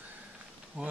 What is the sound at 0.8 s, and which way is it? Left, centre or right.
Speech, right.